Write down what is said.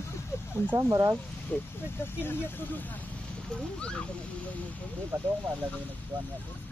Unsa murag? Nagkapilya ko. Di padong man lang nagkuan nga.